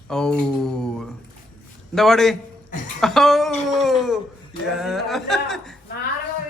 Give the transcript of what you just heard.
ഓ, എന്താ പാട്? ഓ.